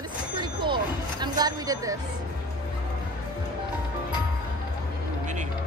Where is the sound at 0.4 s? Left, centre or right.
Centre.